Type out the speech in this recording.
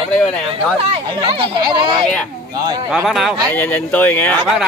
Đi nè. Rồi, rồi bắt đầu. Nhìn tôi nghe. Bắt đầu.